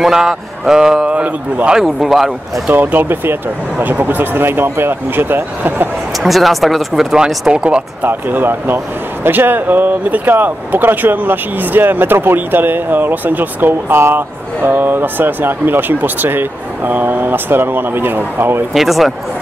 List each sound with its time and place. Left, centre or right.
0.0 s speech: centre
1.1 s a man's voice: right
1.7 s speech: centre
2.7 s speech: right
6.1 s speech: centre
7.5 s a man's voice: centre
8.0 s speech: right
13.9 s speech: right
18.7 s speech: centre